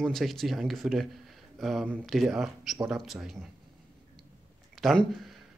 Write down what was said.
65 eingeführte DDR-Sportabzeichen. Dann